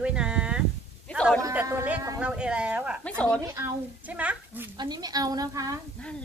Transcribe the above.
ด้วยนะ ไม่สน ถ้าเราดูแต่ตัวเลขของเราเองแล้วอ่ะ ไม่สน อันนี้ไม่เอา ใช่ไหม อันนี้ไม่เอานะคะ นั่น